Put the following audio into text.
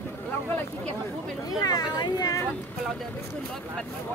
เราก็เลยขี้เกียจพูดไปเรื่อยเราก็เดินขึ้นรถพอเราเดินไปขึ้นรถมัน